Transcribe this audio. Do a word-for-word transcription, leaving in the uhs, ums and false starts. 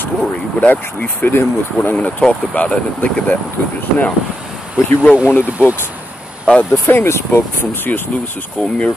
Story would actually fit in with what I'm going to talk about. I didn't think of that until just now. But he wrote one of the books, uh, the famous book from C S Lewis is called Mere